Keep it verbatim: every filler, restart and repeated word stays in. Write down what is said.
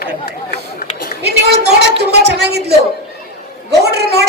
ಇನ್ನು ಇವಳು ನೋಡಕ್ ತುಂಬಾ ಚೆನ್ನಾಗಿದ್ಲು. ಗೌಡ್ರು ನೋಡ.